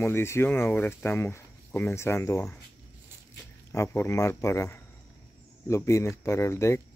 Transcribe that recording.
Demolición, ahora estamos comenzando a formar para los bines para el deck.